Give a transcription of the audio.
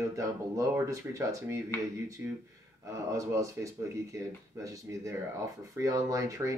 Down below, or just reach out to me via YouTube as well as Facebook. You can message me there. I offer free online training.